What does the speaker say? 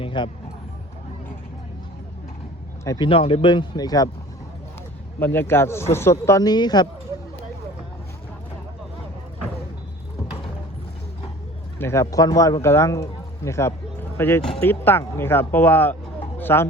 นี่ครับ ให้พี่น้องได้เบิ่งนี่ครับ บรรยากาศสดๆ ตอนนี้ครับ นี่ครับ คอนวอยมันกำลังนี่ครับ ไปติดตั้งนี่ครับ เพราะว่าสาว